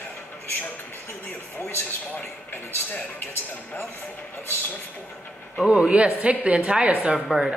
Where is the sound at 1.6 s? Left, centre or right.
Left.